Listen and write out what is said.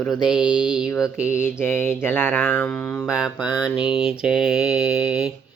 ગુરુદેવ કી જય, જલારામ બાપાની જય.